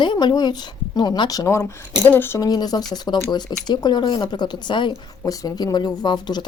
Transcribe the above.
Вони малюють, ну, наче норм. Єдине, що мені не зовсім сподобались ось ті кольори, наприклад, оцей, ось він малював дуже.